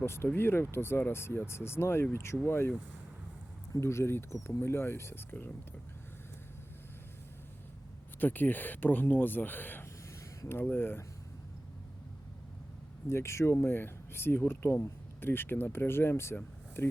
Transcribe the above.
Просто вірив, то зараз я це знаю, відчуваю. Дуже рідко помиляюся, скажімо так, в таких прогнозах. Але якщо ми всі гуртом трішки напряжемося,